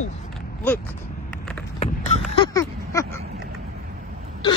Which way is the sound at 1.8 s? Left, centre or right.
Centre.